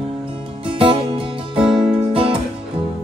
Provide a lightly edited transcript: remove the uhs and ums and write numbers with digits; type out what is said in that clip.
(no speech)